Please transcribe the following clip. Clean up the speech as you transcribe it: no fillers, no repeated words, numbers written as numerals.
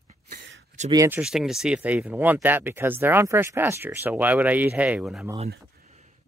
Which will be interesting to see if they even want that, because they're on fresh pasture. So why would I eat hay when I'm on